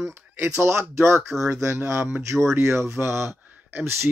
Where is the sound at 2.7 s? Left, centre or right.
Right.